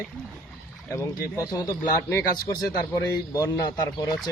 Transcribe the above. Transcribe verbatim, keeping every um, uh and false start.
এবং কি প্রথমত ব্লাড নিয়ে কাজ করছে, তারপরে এই বন্যা, তারপর হচ্ছে।